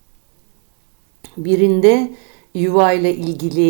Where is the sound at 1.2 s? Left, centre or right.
Centre.